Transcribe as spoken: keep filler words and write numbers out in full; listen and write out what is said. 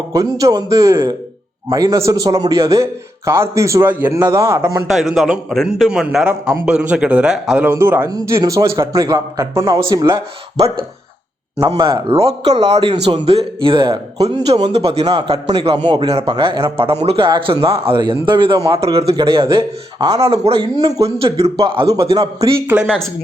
கொஞ்சம் வந்து மைனஸ்ன்னு சொல்ல முடியாது. கார்த்திக் சுப்புராஜ் என்னதான் அடமெண்ட்டாக இருந்தாலும் ரெண்டு மணி நேரம் ஐம்பது நிமிஷம் கிட்டத்தட்ட, அதில் வந்து ஒரு அஞ்சு நிமிஷமாச்சு கட் பண்ணிக்கலாம். கட் பண்ண அவசியம் இல்லை. பட் நம்ம லோக்கல் ஆடியன்ஸ் வந்து இதை கொஞ்சம் வந்து பார்த்தீங்கன்னா கட் பண்ணிக்கலாமோ அப்படின்னு நினைப்பாங்க. ஏன்னா படம் முழுக்க ஆக்ஷன் தான், அதில் எந்த வித மாற்று கருத்தும் கிடையாது. ஆனாலும் கூட இன்னும் கொஞ்சம் கிரிப்பாக, அதுவும் பார்த்தீங்கன்னா ப்ரீ கிளைமேக்ஸுக்கு.